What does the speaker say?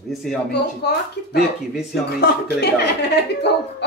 Vê se realmente... Com coque. Vê aqui, vê se realmente fica legal.